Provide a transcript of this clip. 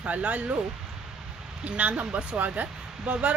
Hallo. In naam van Swagat.